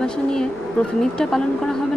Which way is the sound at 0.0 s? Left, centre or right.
Centre.